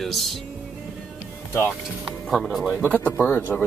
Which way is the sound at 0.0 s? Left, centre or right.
Centre.